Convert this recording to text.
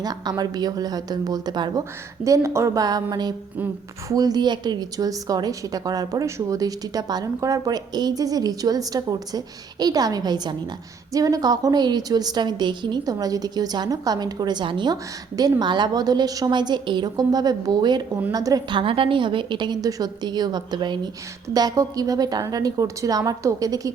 না, আমার বিয়ে হলে হয়তো আমি বলতে পারবো। দেন ওর বা মানে ফুল দিয়ে একটা রিচুয়ালস করে, সেটা করার পরে শুভদৃষ্টিটা পালন করার পরে এই যে যে রিচুয়ালসটা করছে, এইটা আমি ভাই জানি না, জীবনে কখনো এই রিচুয়ালসটা আমি দেখিনি। তোমরা যদি কেউ জানো কমেন্ট করে জানিও। দেন মালা বদলের সময় যে এইরকমভাবে বউয়ের ওড়না ধরে টানাটানি হবে, এটা কিন্তু সত্যি কেউ ভাবতে পারেনি। তো দেখো কীভাবে টানাটানি করছিল, আমার তো ওকে দেখি।